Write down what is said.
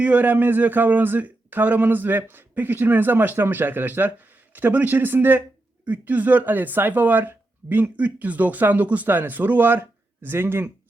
İyi öğrenmenizi ve kavramanız ve pekiştirmenizi amaçlanmış arkadaşlar. Kitabın içerisinde 304 adet sayfa var. 1399 tane soru var. Zengin.